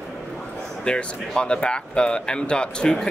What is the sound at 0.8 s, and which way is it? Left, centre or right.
Speech, centre.